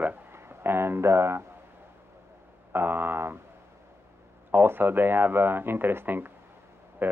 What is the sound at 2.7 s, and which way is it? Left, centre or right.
Speech, right.